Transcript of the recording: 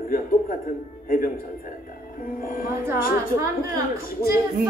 우리와 똑같은 해병 전사였다. 맞아. 진짜 사람들이랑 포탄을 쥐고 같이.